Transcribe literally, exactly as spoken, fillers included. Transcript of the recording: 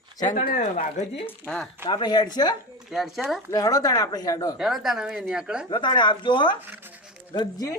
તને વાઘજી. હા. તો આપણે હેડ છે. હેડ છે ને? એટલે હેડો તાણે આપણે હેડો. હેડો તાને હવે નીકળે. લો તાણે આવજો હો ગગજી.